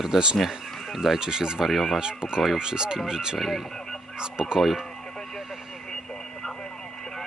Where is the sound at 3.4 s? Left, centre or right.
Centre.